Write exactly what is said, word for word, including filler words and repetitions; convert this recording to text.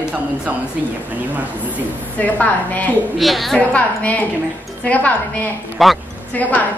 สองหมื่นสองหมื่นสี่ครับอันนี้ประมาณสองหมื่นสี่ ซื้อกระเป๋าให้แม่ ถูก ซื้อกระเป๋าให้แม่ ถูกใช่ไหม ซื้อกระเป๋าให้แม่ ปัง ซื้อกระเป๋าให้